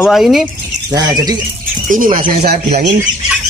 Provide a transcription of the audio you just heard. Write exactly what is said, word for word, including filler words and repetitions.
Bawah ini. Nah, jadi ini, Mas, yang saya bilangin.